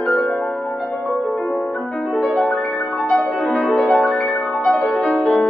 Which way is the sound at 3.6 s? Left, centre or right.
Centre.